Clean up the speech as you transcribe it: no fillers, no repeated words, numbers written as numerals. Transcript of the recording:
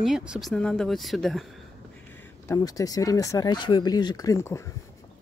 Мне, собственно, надо вот сюда, потому что я все время сворачиваю ближе к рынку.